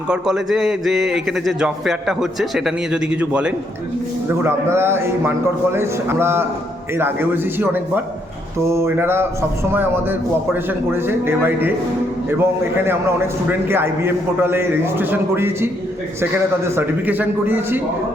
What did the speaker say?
মানকর কলেজে যে এখানে যে জব ফেয়ারটা হচ্ছে সেটা নিয়ে যদি কিছু বলেন। দেখুন, আপনারা এই মানকর কলেজ আমরা এর আগেও এসেছি অনেকবার, তো এনারা সবসময় আমাদের কোঅপারেশন করেছে day by day, এবং এখানে আমরা অনেক স্টুডেন্টকে আইবিএম পোর্টালে রেজিস্ট্রেশন করিয়েছি, সেখানে তাদের সার্টিফিকেশান করিয়েছি।